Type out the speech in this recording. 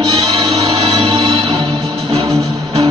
(no speech)